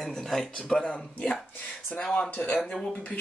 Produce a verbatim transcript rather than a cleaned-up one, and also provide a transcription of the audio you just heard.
End the night. But um, yeah. So now on to, and there will be pictures.